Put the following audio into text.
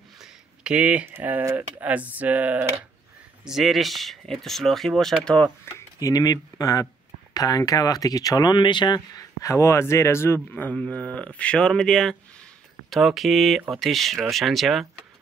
که از زیرش سلاخی باشه تا اینمی پنکه وقتی که چالان می‌شه، هوا از زیر از او فشار می‌ده تا که آتش روشن شوه.